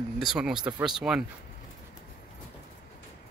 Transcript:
This one was the first one.